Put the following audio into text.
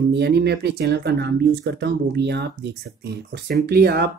यानी मैं अपने चैनल का नाम भी यूज़ करता हूँ, वो भी यहाँ आप देख सकते हैं। और सिंपली आप